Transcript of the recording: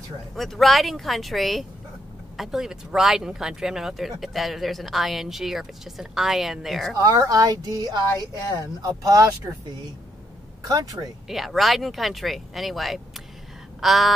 That's right. With Riding Country, I believe it's Ridin' Country. I don't know if there's an ING or if it's just an IN there. It's RIDIN apostrophe country. Yeah, Ridin' Country. Anyway.